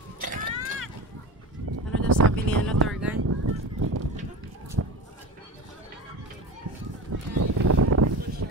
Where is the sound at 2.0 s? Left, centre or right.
Right.